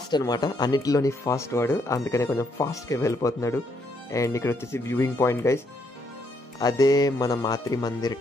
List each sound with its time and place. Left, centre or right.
0.1 s speech: centre
6.6 s speech: centre